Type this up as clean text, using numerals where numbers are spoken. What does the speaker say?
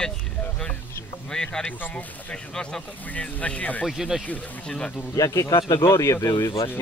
Wyjechali kto mógł, ktoś został, później na siłę. A później na siłę. Jakie kategorie były właśnie?